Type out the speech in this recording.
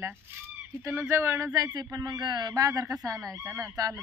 इथून जवळनं जायचंय, पण मग बाजार कसा आणायचा ना चालत.